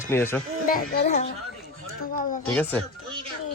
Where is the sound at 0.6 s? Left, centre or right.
Left.